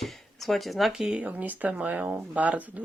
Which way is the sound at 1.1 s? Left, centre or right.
Right.